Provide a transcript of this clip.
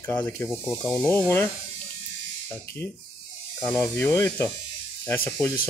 Caso aqui eu vou colocar um novo, né? Tá aqui, K98, ó. Essa posição.